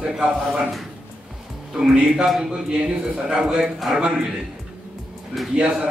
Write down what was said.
Of urban. तो मुनिरका बिल्कुल JNU से सटा हुआ एक अर्बन विलेज है। तो जिया।